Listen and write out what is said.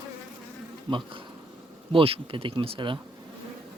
Bak. Boş bu petek mesela.